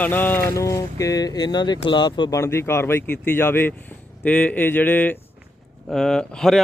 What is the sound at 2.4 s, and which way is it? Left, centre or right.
Speech, left.